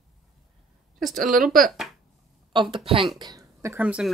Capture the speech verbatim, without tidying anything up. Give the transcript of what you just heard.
Just a little bit of the pink, the crimson.